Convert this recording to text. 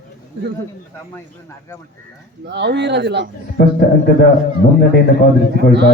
ನಾವು ಇರೋದಿಲ್ಲ. ಸ್ಪಷ್ಟ ಅಂಕದ ಮುನ್ನಡೆಯನ್ನು ಕಾದಿರಿಸಿಕೊಳ್ತಾ.